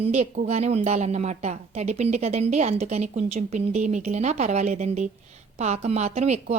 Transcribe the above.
పిండి ఎక్కువగానే ఉండాలన్నమాట. తడిపిండి కదండి, అందుకని కొంచెం పిండి మిగిలినా పర్వాలేదండి. పాకం మాత్రం ఎక్కువ.